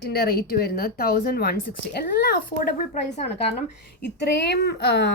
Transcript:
Rate വരുന്നത് 1160. എല്ലാം affordable പ്രൈസാണ്. കാരണം ഇത്രയും